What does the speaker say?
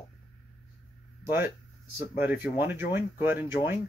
But if you want to join, go ahead and join.